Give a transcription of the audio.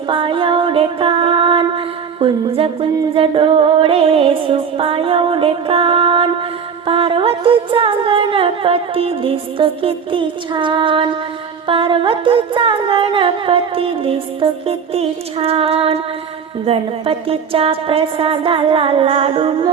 सुपा एवढे कान, कुंज कुंज डोळे, सुपा एवढे कान. पार्वतीचा गणपती दिसतो किती छान, पार्वतीचा गणपती दिसतो किती छान. गणपतीच्या प्रसादाला लाडू.